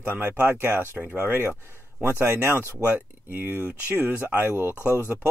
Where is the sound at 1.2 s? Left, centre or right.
Right.